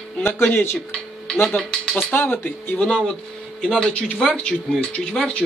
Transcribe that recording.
Наконечник треба поставити, і вона от, і треба чуть вверх, чуть вниз, чуть вверх, чуть.